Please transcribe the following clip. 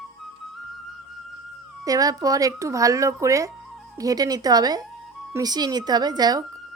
দেওয়ার পর একটু ভালো করে ঘেঁটে নিতে হবে, মিশিয়ে নিতে হবে। যাই হোক।